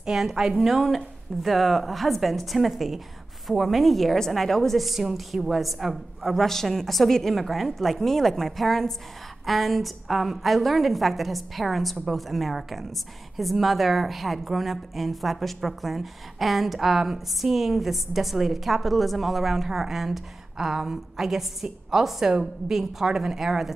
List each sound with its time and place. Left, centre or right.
0.0 s a woman's voice: centre